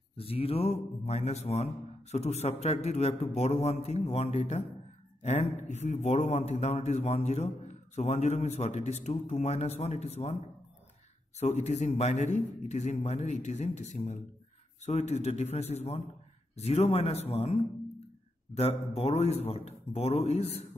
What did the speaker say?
0 minus 1. So to subtract it, we have to borrow one thing, one data, and if we borrow one thing, now it is 1 0. So 1 0 means what? It is 2. 2 minus 1, it is 1. So it is in binary, it is in binary, it is in decimal. So it is, the difference is 1. 0 minus 1, the borrow is what? Borrow is